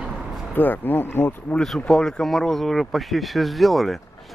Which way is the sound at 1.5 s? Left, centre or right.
Centre.